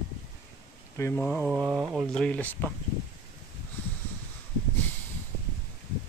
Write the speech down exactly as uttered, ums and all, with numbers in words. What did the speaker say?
Ito yung mga uh, old relays pa.